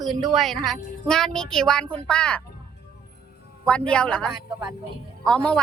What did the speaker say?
คืนด้วยนะคะ งานมีกี่วันคุณป้า วันเดียวเหรอคะ อ๋อเมื่อวาน